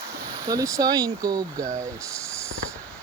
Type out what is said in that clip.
Talisayin Cove, guys.